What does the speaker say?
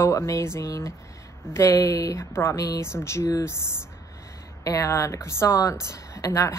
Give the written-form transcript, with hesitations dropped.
Amazing. They brought me some juice and a croissant, and that